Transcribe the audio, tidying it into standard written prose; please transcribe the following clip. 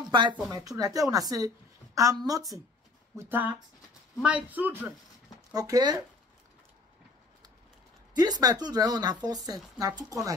Buy for my children. I tell una say I'm nothing without my children. Okay? This my children own na four sets, na two color.